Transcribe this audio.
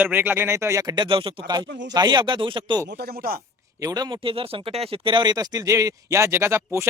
जर ब्रेक लागले नाही तर या खड्ड्यात जाऊ शकतो. अपघात पण होऊ शकतो. काही अपघात होऊ शकतो. मोठाच्या मोठा. एवढं मोठे जर संकट या शेतकऱ्यावर येत असतील, जे या जगाचा पोषक.